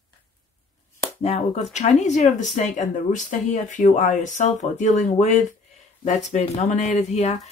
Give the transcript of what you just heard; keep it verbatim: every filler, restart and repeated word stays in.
Now we've got the Chinese Year of the Snake and the Rooster here. If you are yourself or dealing with, that's been nominated here.